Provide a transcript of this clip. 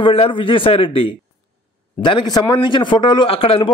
వెళ్లారు విజయసాయిరెడ్డి. దానికి సంబంధించిన ఫోటోలు అక్కడ అనుభవం.